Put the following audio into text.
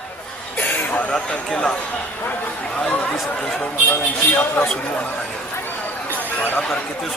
12 तारखेला महायोगी सिद्धेश्वर महाराजांची यात्रा सुरू होणार आहे. 12 तारखेते.